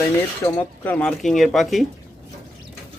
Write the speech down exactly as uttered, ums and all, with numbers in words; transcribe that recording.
লাইনের চমৎকার মার্কিংয়ের পাখি।